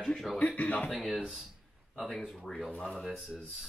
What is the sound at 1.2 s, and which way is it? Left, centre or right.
Speech, centre.